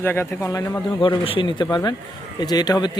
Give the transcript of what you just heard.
জায়গা থেকে অনলাইনের মাধ্যমে ঘরে বসেই নিতে পারবেন। এই যে এটা হবে।